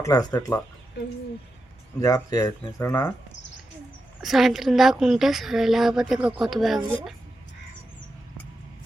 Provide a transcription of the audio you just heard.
వేస్తే ఇట్లా జాగ్రత్త చేయాలి, సరేనా? సాయంత్రం దాకా ఉంటే సరే, లేకపోతే ఇంకా కొత్త బ్యాగ్.